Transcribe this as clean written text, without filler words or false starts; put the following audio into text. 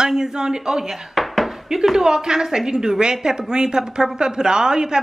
onions on it. Oh, yeah. You can do all kind of stuff. You can do red pepper, green pepper, purple pepper. Put all your peppers.